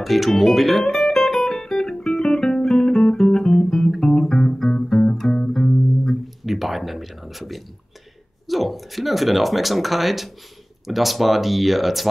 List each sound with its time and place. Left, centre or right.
0.0 s speech: centre
0.8 s music: centre
2.6 s guitar: centre
4.0 s music: centre
6.2 s a sound: centre
8.5 s speech: centre